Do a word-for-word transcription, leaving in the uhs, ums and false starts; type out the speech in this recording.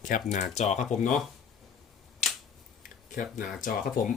แคปหน้าจอครับผมเนาะ แคปหน้าจอครับผม